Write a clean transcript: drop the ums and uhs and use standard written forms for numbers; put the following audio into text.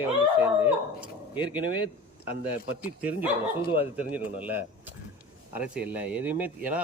வந்து சேர்ந்து ஏற்கனவே அந்த பற்றி தெரிஞ்சுக்கணும், சூதுவாது தெரிஞ்சுக்கணும்ல அரசியலில் எதுவுமே. ஏன்னா.